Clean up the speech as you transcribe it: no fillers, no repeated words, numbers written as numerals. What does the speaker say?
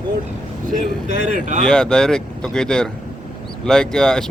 Same direct, huh? Yeah, direct together. Like.